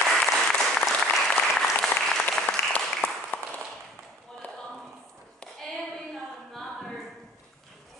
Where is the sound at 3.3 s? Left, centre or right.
Left.